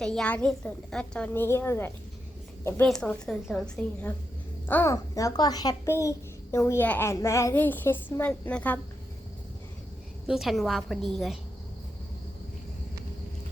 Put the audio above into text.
จะยาวที่สุดนะตอนนี้ก็เลย ปี2024ครับอ๋อแล้วก็ Happy New Year and Merry Christmas นะครับ นี่ธันวาพอดีเลย